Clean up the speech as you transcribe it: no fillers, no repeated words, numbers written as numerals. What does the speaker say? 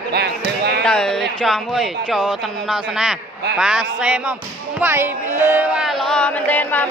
បាទ សេវា ទៅចោះមួយចូលតំណសនា បាទ សេមកវាយពីលើ បាទ ល្អមែនទែនបាទ។